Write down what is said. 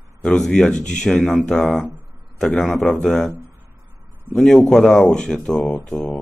Rozwijać. Dzisiaj nam ta gra naprawdę no nie układało się to.